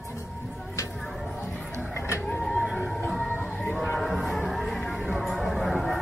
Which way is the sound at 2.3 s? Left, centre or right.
Centre.